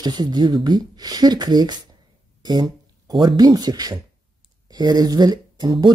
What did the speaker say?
There will be shear cracks in our beam section. Here as well in both.